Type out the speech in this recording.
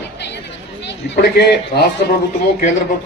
ఇప్పటికే రాష్ట్ర ప్రభుత్వము, కేంద్ర ప్రభుత్వం.